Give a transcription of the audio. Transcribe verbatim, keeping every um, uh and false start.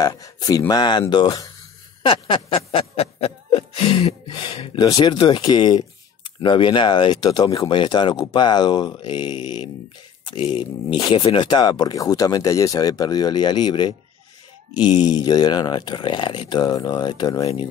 Filmando. Lo cierto es que no había nada de esto, todos mis compañeros estaban ocupados, eh, eh, mi jefe no estaba porque justamente ayer se había perdido el día libre, y yo digo, no, no, esto es real, esto no, esto no es ningún